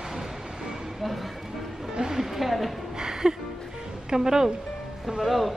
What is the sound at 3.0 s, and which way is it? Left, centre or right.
Music, right.